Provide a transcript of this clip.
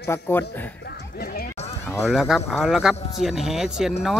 ปรากฏ เอาละครับเอาละครับเซียนแหเซียนน้อย